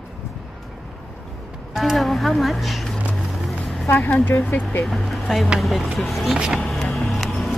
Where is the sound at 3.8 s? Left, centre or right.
Left.